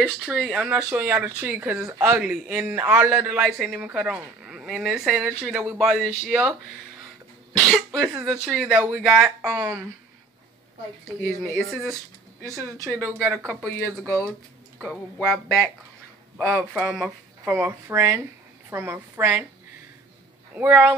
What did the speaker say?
This tree, I'm not showing y'all the tree because it's ugly and all of the lights ain't even cut on. And this ain't a tree that we bought this year. This is a tree that we got, Like 2 excuse me. This is a tree that we got a couple years ago, a while back, from a friend. We're all